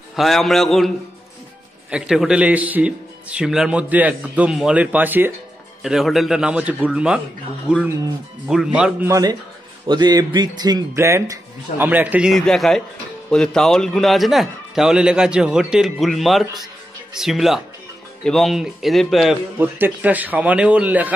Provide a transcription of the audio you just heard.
হ্যাঁ, আমরা এখন একটা হোটেলে এসেছি সিমলার মধ্যে, একদম মলের পাশে। এটা হোটেলটার নাম হচ্ছে গুলমার্গ। গুলমার্গ মানে ওদের এভরিথিং ব্র্যান্ড। আমরা একটা জিনিস দেখাই, ওদের তাওয়ালগুলো আছে না, তাওয়ালে লেখা আছে হোটেল গুলমার্গ সিমলা, এবং এদের প্রত্যেকটা সামানেও লেখা।